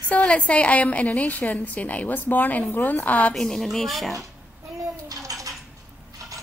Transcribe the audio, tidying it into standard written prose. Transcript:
So let's say I am Indonesian since I was born and grown up in Indonesia.